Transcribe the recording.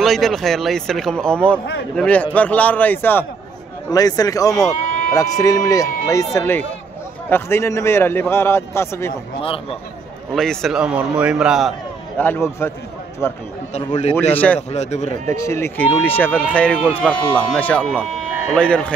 الله يدير الخير، الله ييسر لكم الأمور المليح. تبارك الله على الرئيس، الله ييسر لك الأمور، راك تشري المليح، الله ييسر لك. خذينا النميره، اللي بغى راه يتصل بكم. مرحبا. الله ييسر الأمور. المهم راه على الوقفة تبارك الله. نطلبوا اللي شاف داكشي اللي كاين، واللي شاف هذا الخير يقول تبارك الله ما شاء الله. الله يدير الخير.